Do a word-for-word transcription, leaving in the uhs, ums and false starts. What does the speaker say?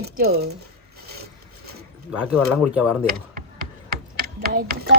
ബാക്കി വെള്ളം കുടിക്കാൻ വേറെ എന്തെങ്കിലും.